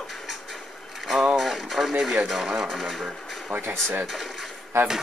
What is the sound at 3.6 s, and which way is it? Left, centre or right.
Speech, right.